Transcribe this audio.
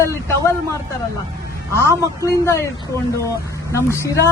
ಅಲ್ಲಿ ಟವಲ್ ಮಾರ್ತಾರಲ್ಲ, ಆ ಮಕ್ಕಳಿಂದ ಇಟ್ಕೊಂಡು ನಮ್ಮ ಶಿರಾ.